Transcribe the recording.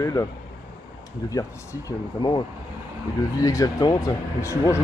De vie artistique notamment, et de vie exaltante. Et souvent je